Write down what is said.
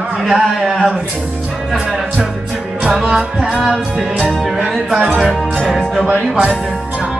Dialysis. Now that I've chosen to become a palace, sister and advisor, there's nobody wiser. Not